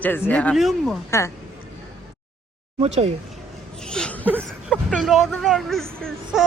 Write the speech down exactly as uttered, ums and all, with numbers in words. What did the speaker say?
Ya. Ne biliyor musun? He. Çayı. Belanı vermişsin.